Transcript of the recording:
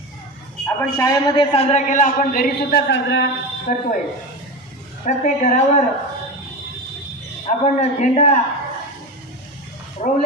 आपण शाळेमध्ये साजरा केला, आपण घरी सुद्धा साजरा करतोय. प्रत्येक घरावर आपण झेंडा रोवले.